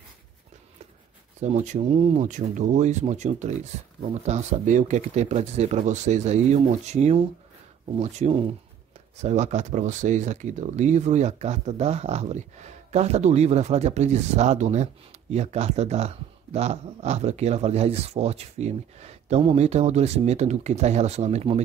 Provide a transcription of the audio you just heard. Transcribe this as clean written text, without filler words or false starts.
Esse é montinho 1, montinho 2, montinho 3. Vamos então saber o que é que tem para dizer para vocês aí. O montinho 1. Saiu a carta para vocês aqui do livro e a carta da árvore. Carta do livro, ela fala de aprendizado, né? E a carta da árvore aqui, ela fala de raiz forte, firme. Então, o momento é um amadurecimento do que está em relacionamento, um momento.